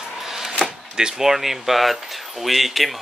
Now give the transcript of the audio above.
This morning, but we came